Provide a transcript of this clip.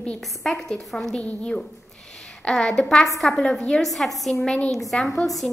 Be expected from the EU. The past couple of years have seen many examples in